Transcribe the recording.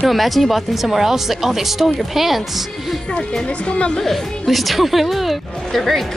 No, imagine you bought them somewhere else. It's like, oh, they stole your pants. God damn, they stole my look. They stole my look. They're very